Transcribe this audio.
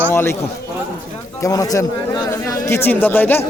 আসসালামু আলাইকুম, কেমন আছেন? কি চিম দাদা এটা?